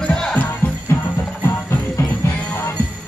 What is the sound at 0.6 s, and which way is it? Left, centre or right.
Music, left.